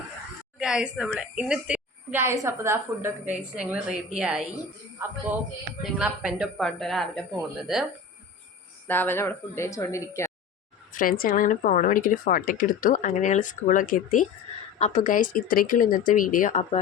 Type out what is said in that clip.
Guys, നമ്മളെ ഇന്നത്തെ guys, അപ്പോൾ ആ ഫുഡൊക്കെ കഴിച്ച് ഞങ്ങൾ റെഡിയായി. അപ്പോൾ ഞങ്ങൾ അപ്പന്റെ ഒപ്പാട്ടോ രാവിലെ പോകുന്നത്. അവൻ അവിടെ ഫുഡ് കഴിച്ചുകൊണ്ടിരിക്കുക. ഫ്രണ്ട്സ്, ഞങ്ങളങ്ങനെ പോണ വഴിക്കൊരു ഫോട്ടോ ഒക്കെ എടുത്തു. അങ്ങനെ ഞങ്ങൾ സ്കൂളൊക്കെ എത്തി. അപ്പോൾ ഗൈസ്, ഇത്രയ്ക്കുള്ള ഇന്നത്തെ വീഡിയോ. അപ്പോൾ.